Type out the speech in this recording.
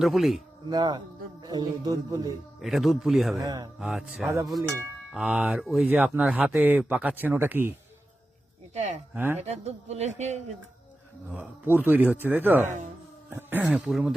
পুলি? না, ওই দুধ পুলি। এটা দুধ পুলি হবে। হ্যাঁ। আচ্ছা, ভাজা পুলি। আর ওই যে আপনার হাতে পাকাচ্ছেন ওটা কি? এটা? হ্যাঁ? এটা দুধ পুলি। পুর তৈরি হচ্ছে, তাই তো? পুরের মধ্যে।